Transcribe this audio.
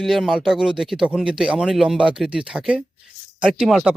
মালটাগুলো দেখি তখন কিন্তু এমনই লম্বা আকৃতির থাকে। আরেকটি মালটা।